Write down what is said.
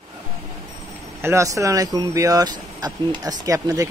Hello, আসসালামু আলাইকুম viewers, আজকে আপনাদেরকে।